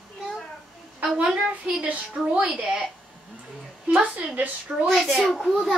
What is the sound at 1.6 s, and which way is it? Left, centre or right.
Speech, right.